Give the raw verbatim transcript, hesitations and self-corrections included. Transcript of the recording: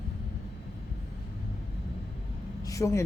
ช่วง